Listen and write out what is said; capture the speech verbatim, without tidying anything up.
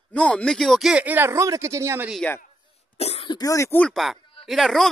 No, me equivoqué, era Robert que tenía amarilla. Pido disculpas, era Robert.